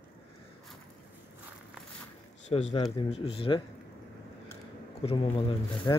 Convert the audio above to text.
Söz verdiğimiz üzere kuru mamalarını da ver.